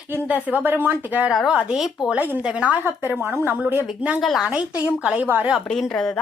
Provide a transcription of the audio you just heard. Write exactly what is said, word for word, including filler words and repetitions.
இந்த சிவபெருமான் திகழறாரோ அதே போல இந்த விநாயகப் பெருமானும் நம்மளுடைய விக்னங்கள் அனைத்தையும் களைவாரு அப்படின்றது.